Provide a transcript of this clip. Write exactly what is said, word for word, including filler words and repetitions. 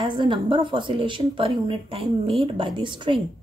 As the number of oscillation per unit time made by the string.